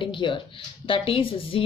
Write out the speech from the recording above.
Here, that is